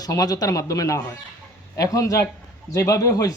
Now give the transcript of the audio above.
সমাজতার মাধ্যমে না হয়। এখন যাক যেভাবে হয়েছে।